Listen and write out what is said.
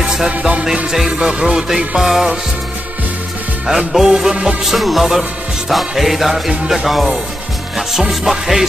Het dan in zijn begroting past. En boven op zijn ladder staat hij daar in de kou. Maar soms mag hij